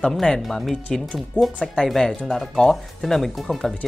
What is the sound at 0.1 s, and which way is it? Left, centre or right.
Speech, centre.